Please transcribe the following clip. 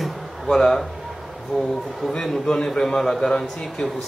Voilà, vous pouvez nous donner vraiment la garantie que vous